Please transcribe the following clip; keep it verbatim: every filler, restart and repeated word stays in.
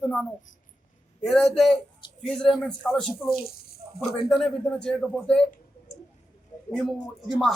చెప్తున్నాను, ఏదైతే fee reimbursement స్కాలర్షిప్లు ఇప్పుడు వెంటనే విడుదల చేయకపోతే మేము ఇది మా.